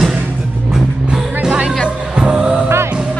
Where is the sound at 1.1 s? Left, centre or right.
Right.